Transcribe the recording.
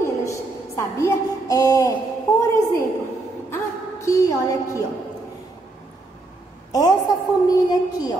Meninas, sabia? Por exemplo, aqui, olha aqui, ó. Essa família aqui, ó.